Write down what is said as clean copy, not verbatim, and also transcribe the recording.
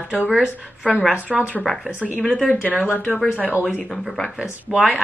Leftovers from restaurants for breakfast. Like even if they're dinner leftovers, I always eat them for breakfast. Why?